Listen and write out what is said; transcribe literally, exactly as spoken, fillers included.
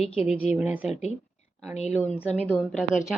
केली जेवणासाठी आणि लोणचं मी दोन प्रकारच्या.